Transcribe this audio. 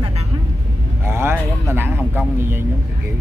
Đà Nẵng. À, giống Đà Nẵng, Hồng Kông gì vậy, giống kiểu.